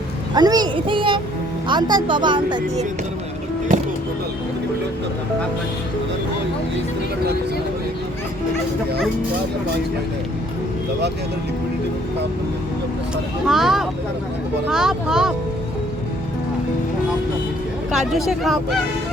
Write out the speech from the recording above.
अन्वी, इथे ये. आणतायत बाबा, आणतायत, ये. के अंदर में अगर 30 लोग टोटल अगर वो इस तरह का ट्रांजेक्शन 4 या 5 महीने दबा के अगर लिक्विडिटी में काम कर ले तो अपने सारे half half half, काजू शेक हाफ.